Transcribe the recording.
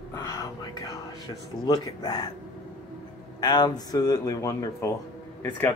Oh my gosh, just look at that. Absolutely wonderful. It's got